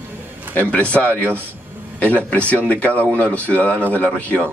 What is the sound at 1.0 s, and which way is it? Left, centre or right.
Speech, right.